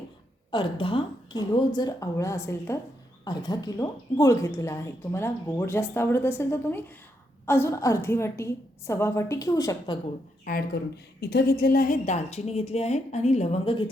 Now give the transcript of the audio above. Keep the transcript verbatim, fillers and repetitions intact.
अर्धा किलो जर आवळा असेल तर अर्धा किलो गूळ घेतलेला आहे. तुम्हाला गोड जास्त आवडत असेल तर तुम्ही अजून अर्धी वाटी, सव्वा वाटी घेऊ शकता गूळ ॲड करून. इथं घेतलेलं आहे दालचिनी घेतली आहे आणि लवंग घेतली.